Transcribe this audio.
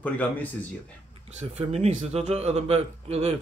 Poligami si zgjidhje. Se feministët ato edhe me edhe.